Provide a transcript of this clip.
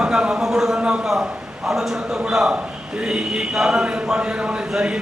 నమ్మకూడదన్న ఒక ఆలోచనతో కూడా ఈ కార్నర్ ఏర్పాటు చేయడం అనేది జరిగింది.